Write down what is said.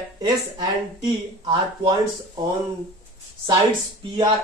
S and T are points on sides PR।